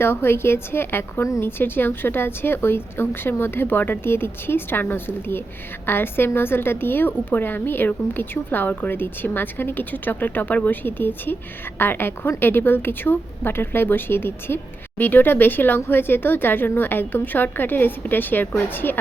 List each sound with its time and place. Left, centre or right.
0.0 s a woman's voice: left